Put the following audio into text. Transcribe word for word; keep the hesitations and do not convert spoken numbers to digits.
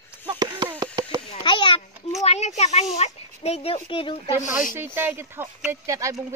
បុកហើយអាមាន់ចាប់បានមាន់ដេកយកគេរូ គេមកឲ្យស៊ីទេគេថក់គេចិត្តឲ្យបង។